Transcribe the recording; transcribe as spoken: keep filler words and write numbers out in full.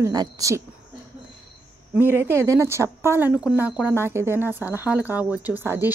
నచ్చి మీరైతే ఏదైనా చెప్పాలనుకున్నా కూడా నాకు ఏదైనా సలహాలు కావచ్చు, సజెషన్.